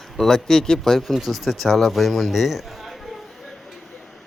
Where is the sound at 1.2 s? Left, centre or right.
Centre.